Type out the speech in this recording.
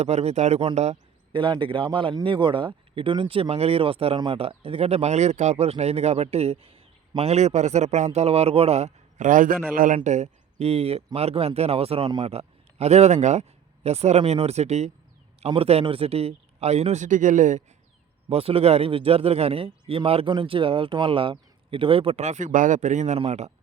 పరిమి, తాడికొండ ఇలాంటి గ్రామాలన్నీ కూడా ఇటు నుంచి మంగళగిరి వస్తారనమాట. ఎందుకంటే మంగళగిరి కార్పొరేషన్ అయింది కాబట్టి మంగళగిరి పరిసర ప్రాంతాల వారు కూడా రాజధాని వెళ్ళాలంటే ఈ మార్గం ఎంతైనా అవసరం అనమాట. అదేవిధంగా ఎస్ఆర్ఎం యూనివర్సిటీ, అమృత యూనివర్సిటీ, ఆ యూనివర్సిటీకి వెళ్ళే బస్సులు కానీ విద్యార్థులు కానీ ఈ మార్గం నుంచి వెళ్ళటం వల్ల ఇటువైపు ట్రాఫిక్ బాగా పెరిగిందనమాట.